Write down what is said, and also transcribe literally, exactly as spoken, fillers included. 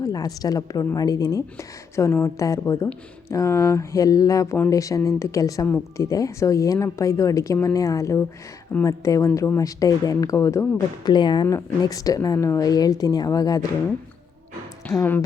ಲಾಸ್ಟಲ್ಲಿ ಅಪ್ಲೋಡ್ ಮಾಡಿದ್ದೀನಿ. ಸೊ ನೋಡ್ತಾ ಇರ್ಬೋದು, ಎಲ್ಲ ಫೌಂಡೇಶನ್ನಿಂದು ಕೆಲಸ ಮುಗ್ದಿದೆ. ಸೊ ಏನಪ್ಪ ಇದು ಅಡುಗೆ ಮನೆ ಹಾಲು ಮತ್ತು ಒಂದು ರೂಮ್ ಅಷ್ಟೇ ಇದೆ ಅನ್ಕೋಬೋದು. But plan next ನಾನು ಹೇಳ್ತೀನಿ ಯಾವಾಗಾದ್ರೂ.